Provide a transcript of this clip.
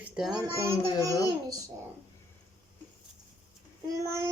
Hafiften unluyorum. Misin?